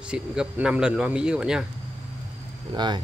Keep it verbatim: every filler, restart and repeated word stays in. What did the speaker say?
Xịn gấp năm lần loa Mỹ các bạn nhá. Đây.